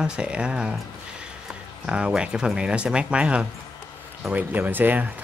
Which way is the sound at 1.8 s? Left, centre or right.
Centre.